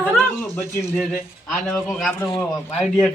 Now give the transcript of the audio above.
બચીને દે દે. આને હવે કોક આપણે આઈડિયા.